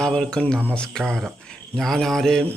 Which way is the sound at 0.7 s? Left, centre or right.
Centre.